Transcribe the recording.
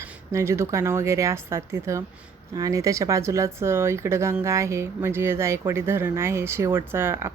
म्हणजे दुकानं वगैरे असतात तिथं. आणि त्याच्या बाजूलाच इकडं गंगा आहे, म्हणजे जायकवाडी धरण आहे शेवटचा.